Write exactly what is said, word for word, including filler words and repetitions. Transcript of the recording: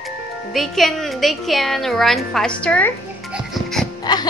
They can they can run faster.